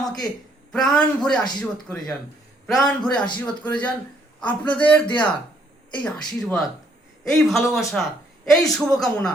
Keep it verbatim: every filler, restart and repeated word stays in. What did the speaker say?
আমাকে প্রাণ ভরে আশীর্বাদ করে যান, প্রাণ ভরে আশীর্বাদ করে যান। আপনাদের দেয়ার এই আশীর্বাদ, এই ভালোবাসা, এই শুভকামনা।